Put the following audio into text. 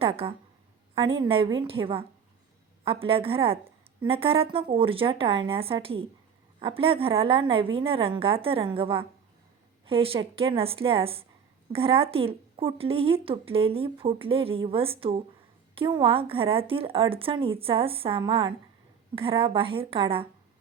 टाका आणि नवीन ठेवा. आपल्या घरात नकारात्मक ऊर्जा टाळण्यासाठी आपल्या घराला नवीन रंगात रंगवा. हे शक्य नसल्यास घरातील कुठलीही तुटलेली फुटलेली वस्तू किंवा घरातील अडचणीचा सामान घराबाहेर काढा.